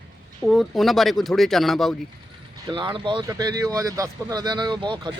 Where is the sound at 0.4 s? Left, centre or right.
Centre.